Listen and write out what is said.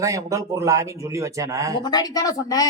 என் உடல் பொருள் ஆவின்னு சொல்லி வச்சேனா? உங்க முன்னாடி தானே சொன்னேன்.